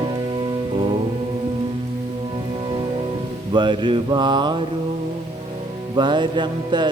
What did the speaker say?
ஓம் வருவாரோ வரம்.